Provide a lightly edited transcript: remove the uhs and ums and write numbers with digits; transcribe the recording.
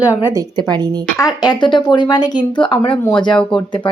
আমরা দেখতে পারিনি। আর এতটা পরিমাণে কিন্তু আমরা মজাও করতে পারি।